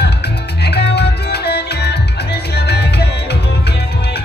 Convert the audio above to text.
(no speech)